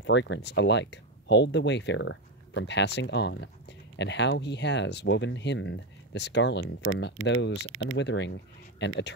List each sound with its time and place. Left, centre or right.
0.0 s speech: left